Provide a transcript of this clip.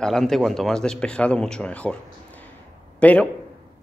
Adelante, cuanto más despejado, mucho mejor. Pero